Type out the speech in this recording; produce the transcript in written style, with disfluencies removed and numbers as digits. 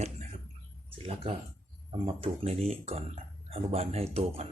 นะครับ เสร็จแล้วก็เอามาปลูกในนี้ก่อนอนุบาลให้โตก่อน